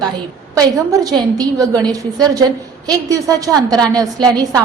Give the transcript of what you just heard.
आहे. पैगंबर जयंती व गणेश विसर्जन एक दिवसाच्या अंतराने असल्याने.